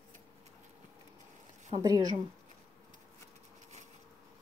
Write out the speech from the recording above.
Обрежем.